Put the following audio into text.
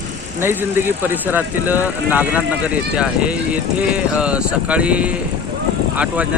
नई जिंदगी परिसरातील नागनाथ नगर येथे आहे. येथे सकाळी 8 वाजण्याच्या.